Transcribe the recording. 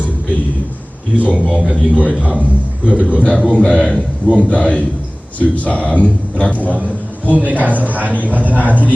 10 ปี ที่ทรงครองแผ่นดินโดยธรรมเพื่อประโยชน์และร่วมแรง ร่วมใจ สืบสานรัก สวนผู้อำนวยการสถานีพัฒนาที่ดิน